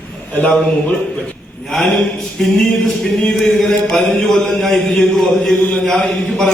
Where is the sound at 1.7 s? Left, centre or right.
Centre.